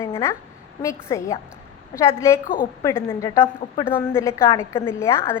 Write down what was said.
ഇങ്ങനെ മിക്സ് ചെയ്യാം. പക്ഷെ അതിലേക്ക് ഉപ്പിടുന്നുണ്ട് കേട്ടോ. ഉപ്പിടുന്നൊന്നും ഇതിൽ കാണിക്കുന്നില്ല. അത്.